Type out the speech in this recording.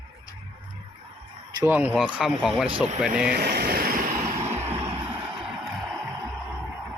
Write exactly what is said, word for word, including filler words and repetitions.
ช่วงหัวค่ำของวันศุกร์แบบนี้